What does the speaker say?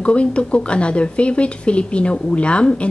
Going to cook another favorite Filipino ulam, and